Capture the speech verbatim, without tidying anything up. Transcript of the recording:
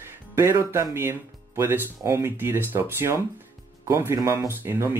Pero también puedes omitir esta opción. Confirmamos en omitir.